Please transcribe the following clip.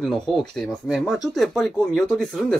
の方を着ていますね。まあちょっとやっぱりこう見劣りするんで